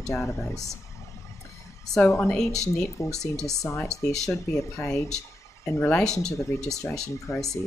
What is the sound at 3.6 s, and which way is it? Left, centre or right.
Speech, left.